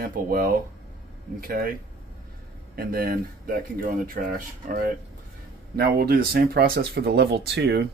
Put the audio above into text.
Sample well, okay, and then that can go in the trash. All right, now we'll do the same process for the level 2.